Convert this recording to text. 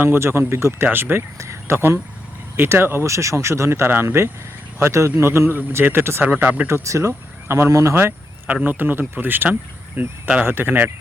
যখন বিজ্ঞপ্তি আসবে তখন এটা অবশ্যই সংশোধনী তারা আনবে। হয়তো নতুন, যেহেতু একটা সার্ভারটা আপডেট হচ্ছিল, আমার মনে হয় আর নতুন নতুন প্রতিষ্ঠান তারা হয়তো এখানে অ্যাড।